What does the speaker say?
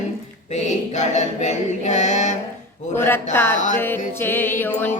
பெய்கழல் வெல்க. புறத்தார்க்குச் சேயோன்.